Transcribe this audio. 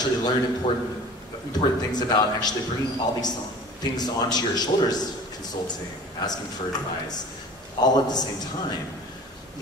Learn important things about actually bringing all these things onto your shoulders, consulting, asking for advice, all at the same time.